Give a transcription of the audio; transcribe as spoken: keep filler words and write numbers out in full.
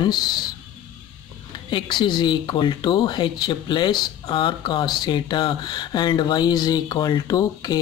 X is equal to h plus r cos theta and y is equal to k.